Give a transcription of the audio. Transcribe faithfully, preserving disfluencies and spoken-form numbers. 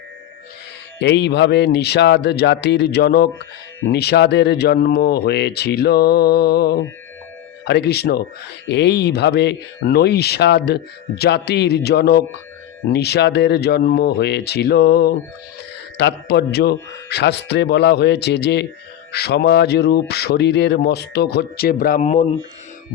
এইভাবে নিষাদ জাতির জনক নিষাদের জন্ম হয়েছিল। হরে কৃষ্ণ। এইভাবে নৈষাদ জাতির জনক নিষাদের জন্ম হয়েছিল। তাৎপর্য, শাস্ত্রে বলা হয়েছে যে সমাজরূপ শরীরের মস্তক হচ্ছে ব্রাহ্মণ।